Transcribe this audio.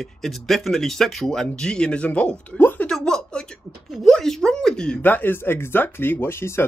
It's definitely sexual and cheating is involved. What is wrong with you? That is exactly what she said.